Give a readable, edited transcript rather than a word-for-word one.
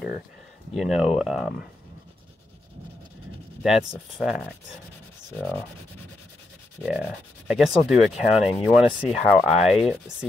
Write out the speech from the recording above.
Or, you know, that's a fact. So, yeah. I guess I'll do accounting. You want to see how I see